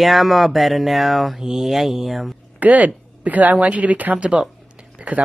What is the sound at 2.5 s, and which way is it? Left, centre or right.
Speech, right.